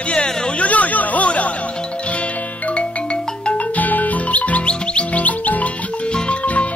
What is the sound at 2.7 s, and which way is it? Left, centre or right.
Music, left.